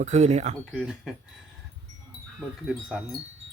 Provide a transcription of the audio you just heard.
มื่อคืนนี้อ่ะ เมื่อคืนฝัน